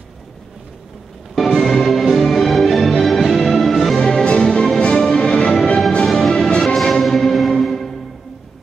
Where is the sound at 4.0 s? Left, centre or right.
Centre.